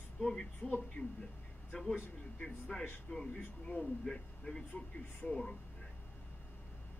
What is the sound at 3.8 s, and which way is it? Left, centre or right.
Speech, centre.